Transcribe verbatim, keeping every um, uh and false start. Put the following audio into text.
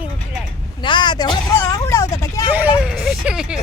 ના, તે હમણાં તો આહુડા આવતા હતા. ક્યાં?